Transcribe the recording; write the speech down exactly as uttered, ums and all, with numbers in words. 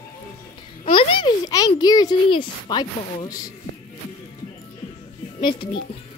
Unless if Angear is using his spike balls. Mister Beat.